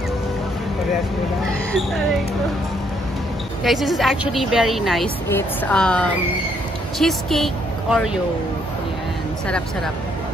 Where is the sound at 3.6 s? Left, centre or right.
Centre.